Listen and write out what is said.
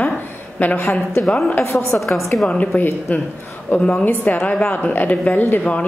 Men å hente vann er fortsatt ganske vanlig på hytten, og mange steder i verden er det veldig vanlig.